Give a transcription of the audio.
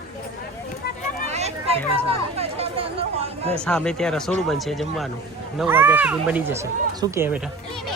બસ, હા, અમે ત્યાં રસોડું બનશે જમવાનું. 9 વાગ્યા સુધી બની જશે. શું કહે બેટા?